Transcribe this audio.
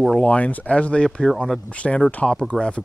Lines as they appear on a standard topographic.